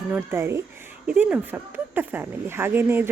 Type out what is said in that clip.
ನೋಡ್ತಾ ಇರಿ, ಇದೇ ನಮ್ಮ ಪುಟ್ಟ ಫ್ಯಾಮಿಲಿ. ಹಾಗೆಯೇ.